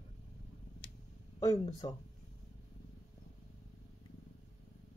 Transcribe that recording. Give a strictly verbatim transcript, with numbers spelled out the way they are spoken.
어휴, 무서워.